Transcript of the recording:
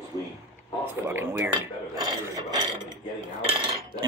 It's fucking weird.